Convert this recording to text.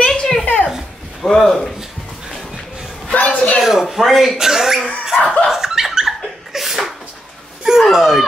Picture him. Bro. How is that a prank, bro? Oh my